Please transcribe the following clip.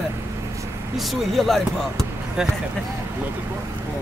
He's sweet. He a lollipop.